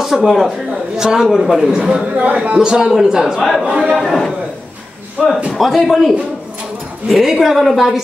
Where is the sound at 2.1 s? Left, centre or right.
Right.